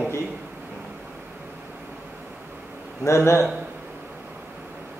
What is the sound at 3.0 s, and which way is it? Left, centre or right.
Speech, left.